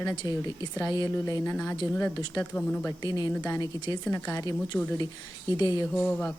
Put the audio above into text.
చేయుడి. ఇశ్రాయేలీయులైన నా జనుల దుష్టత్వమును బట్టి నేను దానికి చేసిన కార్యము చూడుడి. ఇదే యెహోవా వాక్కు.